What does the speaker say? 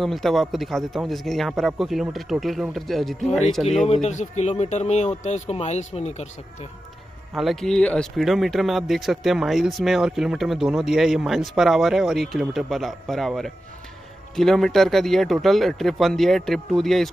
मिलता है वो आपको दिखा देता हूँ। जैसे कि यहाँ पर आपको kilometre, total kilometre जितनी गाड़ी चली है किलोमीटर सिर्फ किलोमीटर में ही होता है, इसको माइल्स में नहीं कर सकते। हालांकि स्पीडोमीटर में आप देख सकते हैं माइल्स में और किलोमीटर में दोनों दिया है। ये miles per hour है और ये kilometre per hour है। किलोमीटर का दिया है टोटल, ट्रिप 1 दिया है, ट्रिप 2 दिया है।